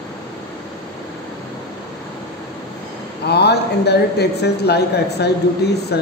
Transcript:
All indirect taxes like excise duty,